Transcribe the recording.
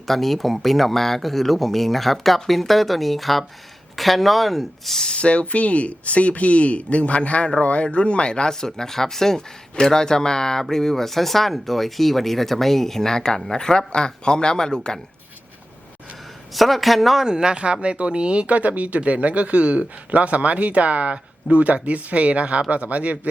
ตอนนี้ผมปริ้นออกมาก็คือรูปผมเองนะครับ กับปรินเตอร์ตัวนี้ครับ Canon Selphy CP 1500 รุ่นใหม่ล่าสุดนะครับ ซึ่งเดี๋ยวเราจะมารีวิวแบบสั้นๆ โดยที่วันนี้เราจะไม่เห็นหน้ากันนะครับอ่ะพร้อมแล้วมาดูกัน สำหรับ Canon นะครับ ในตัวนี้ก็จะมีจุดเด่นนั่นก็คือ เราสามารถที่จะดูจาก display นะครับ เราสามารถที่จะ